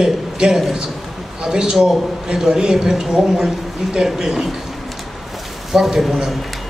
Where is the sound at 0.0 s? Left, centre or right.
Centre.